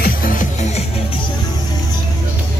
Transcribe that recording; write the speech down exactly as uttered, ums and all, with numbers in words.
(no speech)